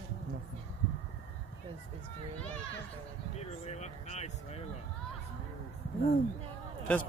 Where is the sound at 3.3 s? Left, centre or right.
Left.